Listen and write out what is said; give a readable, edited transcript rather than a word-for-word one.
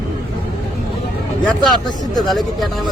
याचा अर्थ सिद्ध झाला की त्या टायमाला.